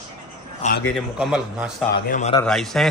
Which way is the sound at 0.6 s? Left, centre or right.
Left.